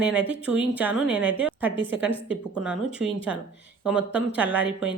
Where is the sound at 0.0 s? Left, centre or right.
Centre.